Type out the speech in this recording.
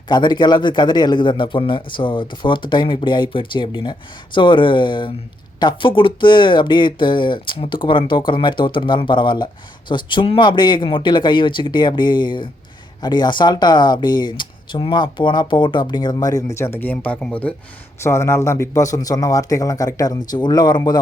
கதறி கலது கதறி அழுகுது அந்த பொண்ணு. So fourth time இப்படி ஆகி போயிடுச்சு அப்படின்னு. ஸோ ஒரு டஃப்பு கொடுத்து அப்படியே முத்துக்குமரன் தோக்குறது மாதிரி தோற்றுருந்தாலும் பரவாயில்ல. ஸோ சும்மா அப்படியே மொட்டியில் கையை வச்சுக்கிட்டே அப்படியே அப்படியே அசால்ட்டாக அப்படியே சும்மா போனால் போகட்டும் அப்படிங்கிற மாதிரி இருந்துச்சு அந்த கேம் பார்க்கும்போது. ஸோ அதனால தான் பிக் பாஸ் வந்து சொன்ன வார்த்தைகள்லாம் கரெக்டாக இருந்துச்சு. உள்ளே வரும்போது.